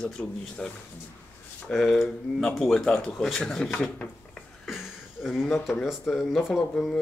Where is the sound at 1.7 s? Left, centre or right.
Centre.